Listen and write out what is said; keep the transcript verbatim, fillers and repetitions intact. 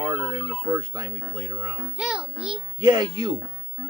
Harder than the first time we played around. Who, me? Yeah, you.